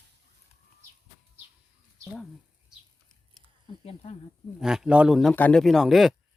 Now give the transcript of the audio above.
มันเปลี่ยนทางหากิน อ่ะรอลุ้นน้ำกันเด้อพี่น้องเด้อ